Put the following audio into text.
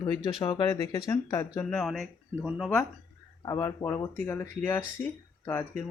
ধৈর্য সহকারে দেখেছেন তার জন্য অনেক ধন্যবাদ। আবার পরবর্তীকালে ফিরে আসছি। তো আজকের।